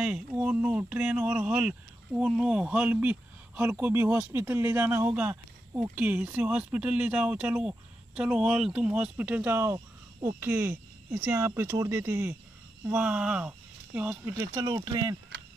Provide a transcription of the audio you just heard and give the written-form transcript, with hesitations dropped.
Oh no, train और हल, oh no, हल को भी हॉस्पिटल ले जाना होगा। ओके, इसे हॉस्पिटल ले जाओ। चलो चलो हल, तुम हॉस्पिटल जाओ। ओके, इसे यहाँ पे छोड़ देते हैं। वाह, ये हॉस्पिटल। चलो ट्रेन।